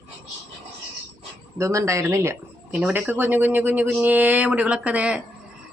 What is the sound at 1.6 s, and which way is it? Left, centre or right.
Speech, right.